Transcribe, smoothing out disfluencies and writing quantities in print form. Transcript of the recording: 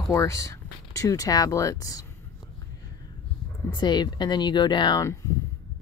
Horse, 2 tablets, and save, and then you go down.